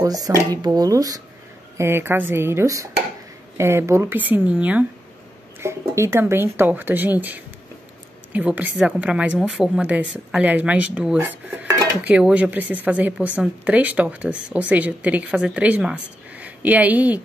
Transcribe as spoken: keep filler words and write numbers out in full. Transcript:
Reposição de bolos é, caseiros, é, bolo piscininha e também torta, gente. Eu vou precisar comprar mais uma forma dessa, aliás, mais duas, porque hoje eu preciso fazer reposição de três tortas, ou seja, eu teria que fazer três massas. E aí,